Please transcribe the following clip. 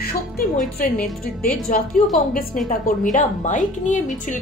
শক্তি মৈত্রের নেতৃত্বে জাতীয় কংগ্রেস নেতাকর্মীরা মাইক নিয়ে মিছিল।